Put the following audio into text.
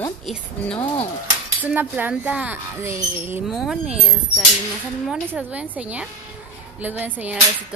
No, es una planta de limones, los limones se los voy a enseñar. Les voy a enseñar.